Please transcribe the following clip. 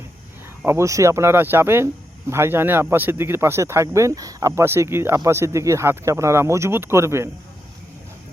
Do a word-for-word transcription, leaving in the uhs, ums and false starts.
অবশ্যই আপনারা যাবেন, ভাইজানের আব্বাস সিদ্দিকির পাশে থাকবেন, আব্বাস সিদ্দিকি আব্বাস সিদ্দিকির হাতকে আপনারা মজবুত করবেন।